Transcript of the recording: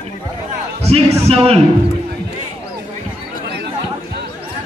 6-7.